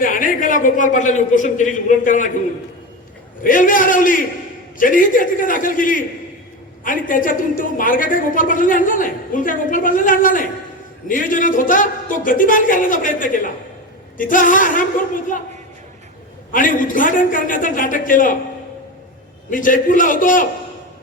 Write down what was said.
अनेक वेळा गोपाल पाटलांनी उपोषण केली, उरणकरांना घेऊन रेल्वे अडवली, जनहित याचिका दाखल केली आणि त्याच्यातून तो मार्ग काही गोपाल पाटलांनी आणला नाही, पूल काय गोपाल पाटलांनी आणला नाही. नियोजनात होता, तो गतिमान करण्याचा प्रयत्न केला. तिथं हा हरामखोर पोहोचला आणि उद्घाटन करण्याचं नाटक केलं. मी जयपूरला होतो.